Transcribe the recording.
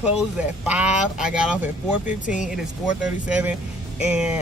Closed at 5. I got off at 4:15. It is 4:37, and